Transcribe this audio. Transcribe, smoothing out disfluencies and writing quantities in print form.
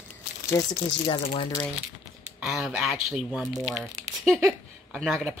Just in case you guys are wondering, I have actually one more. I'm not going to